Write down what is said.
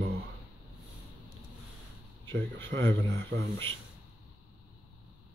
More. Take 5.5 amps.